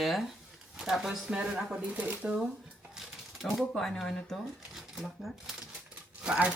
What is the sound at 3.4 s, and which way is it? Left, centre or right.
Speech, centre.